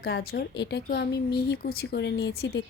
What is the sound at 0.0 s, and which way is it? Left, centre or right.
Speech, left.